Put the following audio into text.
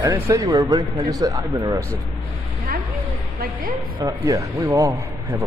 I didn't say you were, everybody. I just said I've been arrested. Have you? Like this? Yeah, we all have a